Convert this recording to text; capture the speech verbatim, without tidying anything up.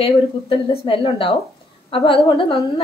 ഒരു കുത്തലിന്റെ സ്മെല്ലുണ്ടാവും. അപ്പോൾ അതുകൊണ്ട് നന്നായി.